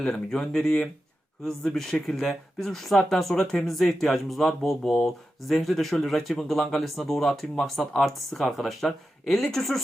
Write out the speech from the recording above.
Göndereyim. Hızlı bir şekilde. Bizim şu saatten sonra temizliğe ihtiyacımız var. Bol bol. Zehri de şöyle rakibin klan kalesine doğru atayım. Maksat artistlik arkadaşlar. 50 küsür.